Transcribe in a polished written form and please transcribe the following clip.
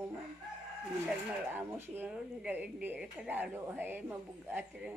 Man. Bisan mal-amo siguro, indi ra kadalo hay mabug-at ra